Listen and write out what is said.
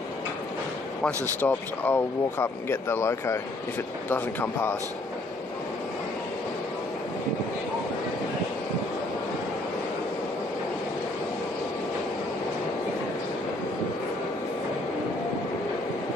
Once it stops, I'll walk up and get the loco if it doesn't come past.